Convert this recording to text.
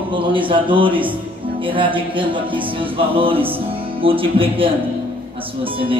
Colonizadores, erradicando aqui seus valores, multiplicando a sua semente.